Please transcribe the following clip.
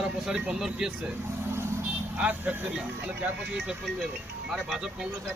પછાડી 15 કેસ છે આ જ ફેક્ટરીમાં અને ત્યાર પછી હું સરપંચ બન્યો. મારે ભાજપ કોંગ્રેસ.